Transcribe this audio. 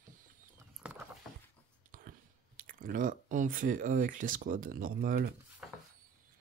Là, on fait avec les squads normales.